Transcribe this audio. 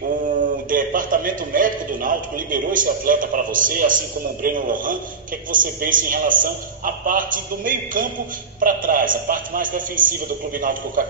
O departamento médico do Náutico liberou esse atleta para você, assim como o Breno Lohan. O que é que você pensa em relação à parte do meio-campo para trás, a parte mais defensiva do Clube Náutico?